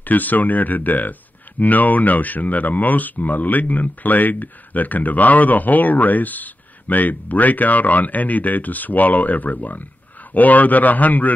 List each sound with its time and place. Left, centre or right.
0.0 s speech: left